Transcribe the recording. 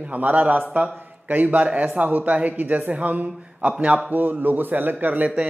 हमारा रास्ता कई बार ऐसा होता है कि जैसे हम अपने आप को लोगों से अलग कर लेते हैं।